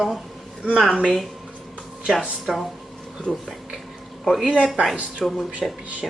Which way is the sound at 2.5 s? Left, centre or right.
Centre.